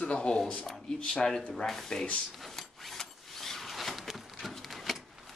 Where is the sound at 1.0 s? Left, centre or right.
Centre.